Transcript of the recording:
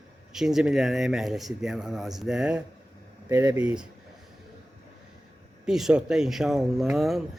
İkinci Milyoner məhəlləsi deyən ərazidə belə bir sotda inşa olunan.